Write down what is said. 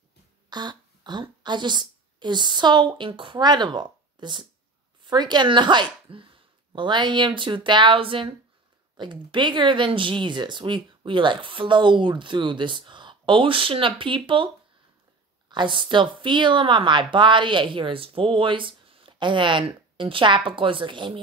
I just, is so incredible. This freaking night. Millennium 2000, like bigger than Jesus. We like flowed through this ocean of people. I still feel him on my body. I hear his voice. And then in Chappaqua, he's like, Amy,